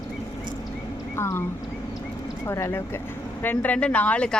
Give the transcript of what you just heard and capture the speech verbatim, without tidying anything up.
ஆ, ஓரளவுக்கு ரெண்டு ரெண்டு நாலு.